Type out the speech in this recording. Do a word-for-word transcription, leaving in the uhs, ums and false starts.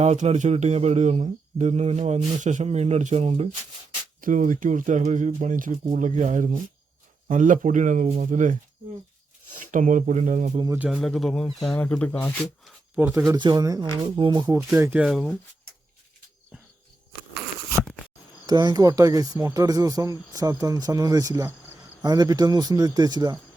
രാവിലെ അടിച്ചു വിട്ട് കഴിഞ്ഞാൽ പരിപാടി തീർന്നു. തീർന്ന് പിന്നെ വന്ന ശേഷം വീണ്ടും അടിച്ചു കൊണ്ട് ഇച്ചിരി ഒതുക്കി വൃത്തിയാക്കൽ പണി ഇച്ചിരി കൂടുതലൊക്കെ ആയിരുന്നു. നല്ല പൊടി ഉണ്ടായിരുന്നു റൂമിനകത്ത് അല്ലേ? ഇഷ്ടംപോലെ പൊടി ഉണ്ടായിരുന്നു. അപ്പോൾ നമ്മൾ ജനലൊക്കെ തുറന്ന് ഫാനൊക്കെ ഇട്ട് കാറ്റ് പുറത്തേക്ക് അടിച്ച് കളഞ്ഞ് നമ്മൾ റൂമൊക്കെ വൃത്തിയാക്കിയായിരുന്നു. തേങ്ങയ്ക്ക് വട്ടായി കഴിച്ചു. മുട്ട അടിച്ച ദിവസം ചന്ദനം തേച്ചില്ല, അതിന്റെ പിറ്റേന്ന് ദിവസം തേച്ചില്ല.